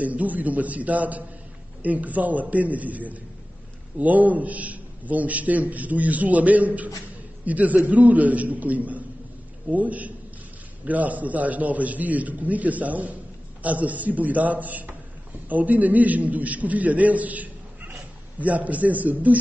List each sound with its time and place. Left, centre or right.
0.0 s a man's voice: right